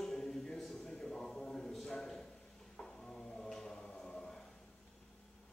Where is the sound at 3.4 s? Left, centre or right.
Centre.